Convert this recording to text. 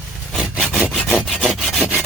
(no speech)